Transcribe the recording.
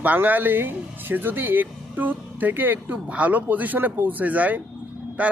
বাঙালি সে যদি একটু থেকে একটু ভালো পজিশনে পৌঁছে যায়, তার